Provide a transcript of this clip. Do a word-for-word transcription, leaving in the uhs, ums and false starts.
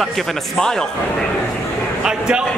Not giving a smile. I dealt.